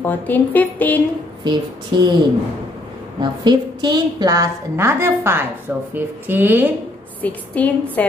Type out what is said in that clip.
14, 15. 15. Now 15 plus another 5. So 15, 16,